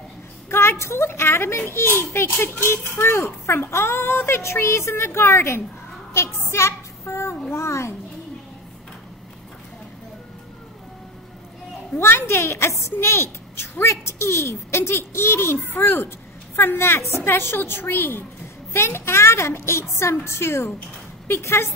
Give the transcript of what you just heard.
God told Adam and Eve they could eat fruit from all the trees in the garden, except for one. One day, a snake tricked Eve into eating fruit from that special tree. Then Adam ate some too. Because